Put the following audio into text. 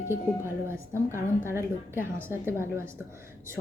খুব ভালোবাসতাম, কারণ তারা লোককে হাসাতে ভালোবাসতো।